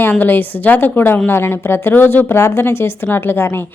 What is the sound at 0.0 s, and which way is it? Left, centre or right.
A woman's voice, left.